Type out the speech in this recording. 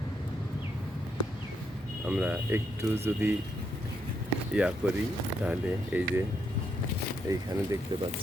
আমরা একটু যদি ইয়া করি তাহলে এই যে এইখানে দেখতে পাচ্ছি।